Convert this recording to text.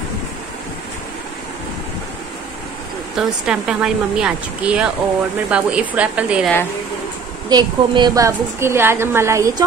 तो इस टाइम पे हमारी मम्मी आ चुकी है और मेरे बाबू A for Apple दे रहा है। देखो मेरे बाबू के लिए आज अम्मा लाई है।